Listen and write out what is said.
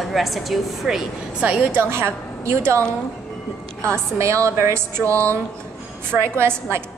Residue free, so you don't smell very strong fragrance like.